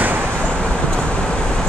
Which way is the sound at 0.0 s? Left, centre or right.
Right.